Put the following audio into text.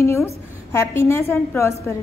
News, happiness and prosperity.